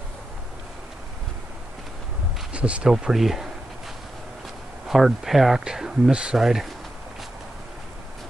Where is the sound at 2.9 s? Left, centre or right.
Centre.